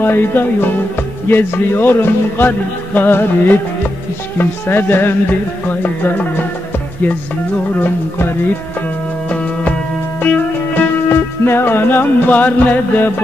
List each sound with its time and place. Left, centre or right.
0.0 s music: left
9.3 s music: centre